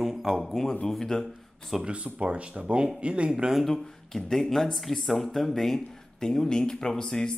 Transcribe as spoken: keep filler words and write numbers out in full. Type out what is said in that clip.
Alguma dúvida sobre o suporte, tá bom? E lembrando que na descrição também tem o link para vocês.